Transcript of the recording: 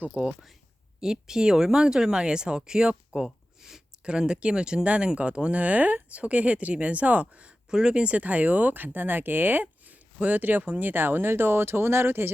예쁘고 잎이 올망졸망해서 귀엽고 그런 느낌을 준다는 것 오늘 소개해 드리면서 블루빈스 다육 간단하게 보여드려 봅니다. 오늘도 좋은 하루 되시.